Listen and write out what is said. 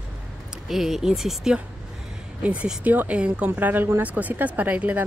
Insistió en comprar algunas cositas para irle dando.